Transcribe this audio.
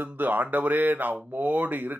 ஆண்டவரே நான் உம்மோடு.